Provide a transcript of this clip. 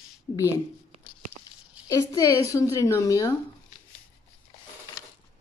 Bien, este es un trinomio.